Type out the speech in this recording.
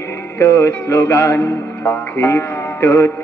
ক্ষিপ্ত স্লোগান, ক্ষিপ্ত।